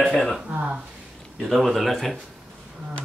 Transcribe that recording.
Left hand. Ah. You done with the left hand?